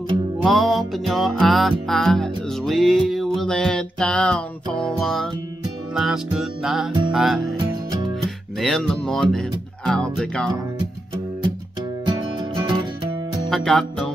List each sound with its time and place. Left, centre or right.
0.4 s music: centre
8.5 s music: centre
12.1 s music: centre
13.5 s music: centre